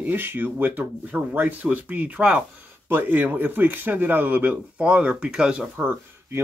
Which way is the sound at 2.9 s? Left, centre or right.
Right.